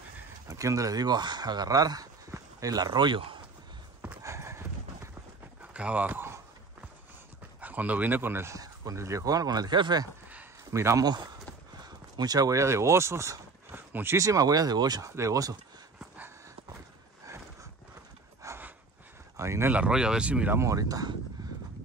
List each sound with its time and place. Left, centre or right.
0.5 s speech: right
4.2 s clip-clop: right
5.6 s speech: centre
7.6 s speech: centre
8.5 s speech: right
10.6 s speech: right
11.8 s speech: right
14.1 s speech: right
15.0 s speech: right
18.4 s a sound: right
19.7 s speech: centre
20.5 s speech: right
21.4 s horse: right